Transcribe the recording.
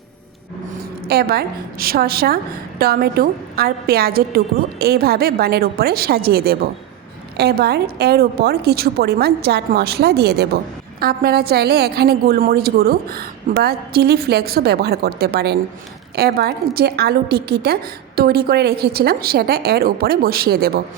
এবার শসা, টমেটো আর পেঁয়াজের টুকরো এইভাবে বানের উপরে সাজিয়ে দেব। এবার এর উপর কিছু পরিমাণ চাট মশলা দিয়ে দেব। আপনারা চাইলে এখানে গোলমরিচ গুঁড়ো বা চিলি ফ্লেক্সও ব্যবহার করতে পারেন। এবার যে আলু টিক্কিটা তৈরি করে রেখেছিলাম সেটা এর উপরে বসিয়ে দেব।